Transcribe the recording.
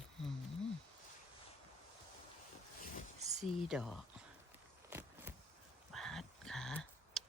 สี่ดอก บาดขา